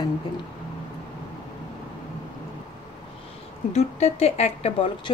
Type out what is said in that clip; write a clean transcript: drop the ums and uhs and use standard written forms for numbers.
আনবেন। দুধটাতে একটা বলক।